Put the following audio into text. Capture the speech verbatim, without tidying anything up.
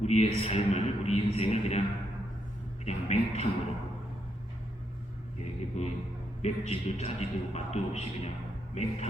우리의 삶을, 우리 인생을 그냥 그냥 맹탕으로, 예, 뭐 맵지도 짜지도 맛도 없이 그냥 맹탕.